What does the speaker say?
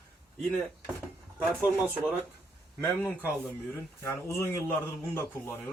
Yine performans olarak memnun kaldığım bir ürün. Yani uzun yıllardır bunu da kullanıyorum.